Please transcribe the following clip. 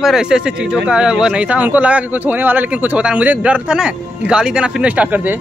पर ऐसे ऐसे चीज़ों का वो नहीं था, उनको लगा कि कुछ होने वाला, लेकिन कुछ होता नहीं। मुझे डर था ना कि गाली देना फिर स्टार्ट कर दे।